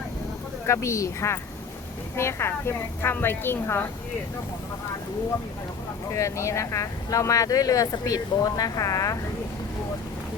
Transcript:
กระบี่ค่ะ นี่ค่ะที่ถ้ำไวกิ้งเขา คืออันนี้นะคะ เรามาด้วยเรือสปีดโบ๊ทนะคะ